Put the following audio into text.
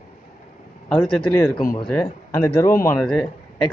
அழுத்தத்திலையும் இருக்கும்போது அந்த திரவமானது.